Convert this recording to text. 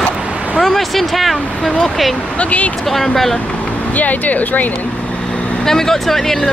We're almost in town. We're walking. Look, it's got an umbrella. Yeah, I do. It was raining. Then we got to like the end of the